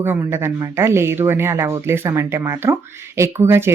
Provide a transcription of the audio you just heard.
ఉండదన్నమాట. లేదు అని అలా వదిలేసామంటే మాత్రం ఎక్కువగా.